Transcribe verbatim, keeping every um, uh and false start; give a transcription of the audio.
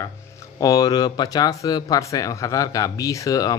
और पचास परसेंट हज़ार का बीस।